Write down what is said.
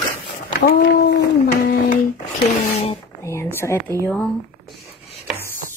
Oh my God! Ayan, so ito yung